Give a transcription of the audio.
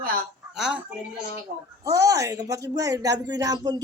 Ha? Kunin mo na lang ako. Oo, eh, kapatid mo eh, dami ko inaampon.